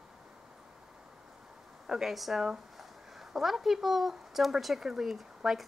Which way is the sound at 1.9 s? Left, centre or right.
Centre.